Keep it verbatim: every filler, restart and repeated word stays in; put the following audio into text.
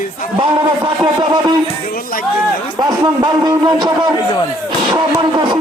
বাংলাদেশ জাতীয়তাবাদী পাঁচ নং বালদি ইউনিয়ন শাখার সম্মানিত।